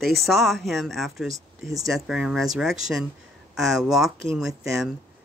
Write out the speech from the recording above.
They saw him after his death, burial, and resurrection, walking with them.